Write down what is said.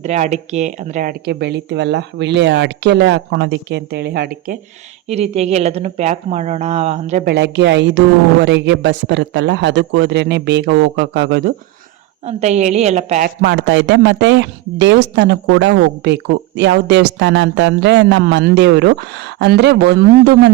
ಅಂದರೆ ಅಡಿಕೆ, ಅಂದರೆ ಅಡಿಕೆ ಬೆಳಿತೀವಲ್ಲ, ಅಡಿಕೆ ಎಲ್ಲ ಹಾಕ್ಕೊಳೋದಕ್ಕೆ ಅಂತೇಳಿ ಅಡಿಕೆ ಈ ರೀತಿಯಾಗಿ ಎಲ್ಲದನ್ನು ಪ್ಯಾಕ್ ಮಾಡೋಣ. ಅಂದರೆ ಬೆಳಗ್ಗೆ 5:30ಗೆ ಬಸ್ ಬರುತ್ತಲ್ಲ, ಅದಕ್ಕೆ ಹೋದ್ರೇ ಬೇಗ ಹೋಗೋಕ್ಕಾಗೋದು ಅಂತ ಹೇಳಿ ಎಲ್ಲ ಪ್ಯಾಕ್ ಮಾಡ್ತಾಯಿದ್ದೆ. ಮತ್ತು ದೇವಸ್ಥಾನಕ್ಕೆ ಕೂಡ ಹೋಗಬೇಕು. ಯಾವ ದೇವಸ್ಥಾನ ಅಂತಂದರೆ ನಮ್ಮ ಮನೆದೇವರು, ಅಂದರೆ ಒಂದು.